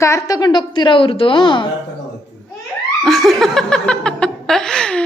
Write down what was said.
Car ತಗೊಂಡು ಹೋಗ್ತೀರಾ ಅವ್ರದ್ದು? ಕಾರ್ ತಗೊಂಡ್ ಹೋಗ್ತೀವಿ.